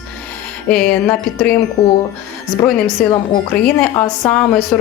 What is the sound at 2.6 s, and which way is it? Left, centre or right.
A woman's voice, centre.